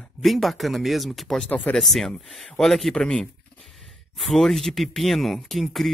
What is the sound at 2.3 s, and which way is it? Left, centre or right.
Speech, centre.